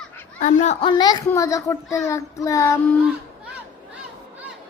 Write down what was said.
আমরা অনেক মজা করতে লাগলাম।